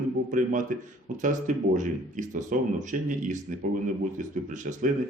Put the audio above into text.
Був приймати у Царстві Божім, і стосовно вчення істини повинно бути співпричаслини.